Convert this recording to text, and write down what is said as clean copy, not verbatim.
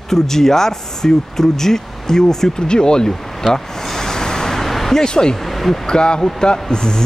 Filtro de ar, filtro de e o filtro de óleo, tá? E é isso aí, o carro tá